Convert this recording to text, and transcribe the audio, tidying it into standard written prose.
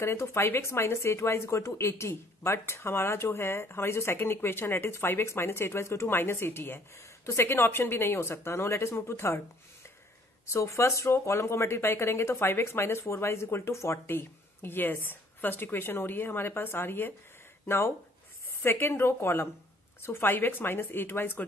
करें तो 5x minus 8y is equal to 80, but हमारा जो है, हमारी जो second equation it is 5x minus 8y equal to minus 80 है, तो सेकंड ऑप्शन भी नहीं हो सकता। Now let us move to third. So first row column को मल्टीप्लाई करेंगे तो 5x minus 4y is equal to 40। Yes, first equation हो रही है हमारे पास, आ रही है। Now second row column, so 5x minus 8y equal